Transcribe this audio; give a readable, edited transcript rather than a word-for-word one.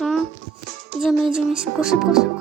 Idziemy, idziemy szybko, szybko, szybko.